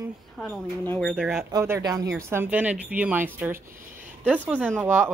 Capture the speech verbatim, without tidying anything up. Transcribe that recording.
I don't even know where they're at. Oh, they're down here. Some vintage Viewmeisters. This was in the lot.